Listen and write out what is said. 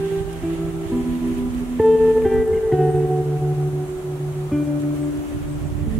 (no speech)